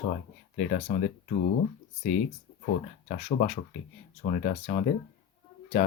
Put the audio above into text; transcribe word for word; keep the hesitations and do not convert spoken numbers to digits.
ছয়। তাহলে এটা আসছে আমাদের two six four, চারশো বাষট্টি সমান এটা আসছে আমাদের। চার।